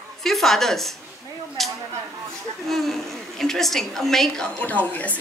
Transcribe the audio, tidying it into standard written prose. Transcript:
Few fathers. Interesting. अब मैं ही उठाऊंगी ऐसे।